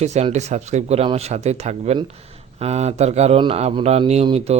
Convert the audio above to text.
চ্যানেলটি সাবস্ক্রাইব করে আমার সাথেই থাকবেন, তার কারণ আমরা নিয়মিত।